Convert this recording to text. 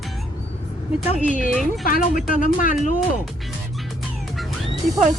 ไม่ต้องอิงฟ้าลงไปเติมน้ำมันลูก พี่พล